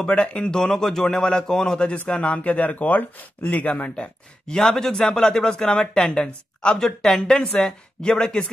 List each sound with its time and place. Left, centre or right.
0.0 s speech: centre
4.6 s speech: centre